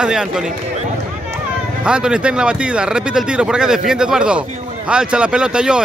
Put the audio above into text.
De Anthony. Anthony está en la batida, repite el tiro, por acá defiende Eduardo. Alza la pelota yo.